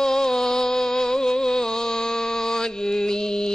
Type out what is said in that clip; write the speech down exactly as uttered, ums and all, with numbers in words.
الضالين.